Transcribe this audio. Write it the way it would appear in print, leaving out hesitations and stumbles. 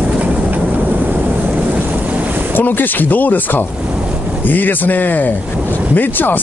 この景色どうですか？いいですね。めちゃ。